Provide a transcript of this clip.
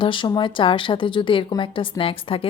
সময় চার সাথে যদি এরকম একটা স্ন্যাক্স থাকে।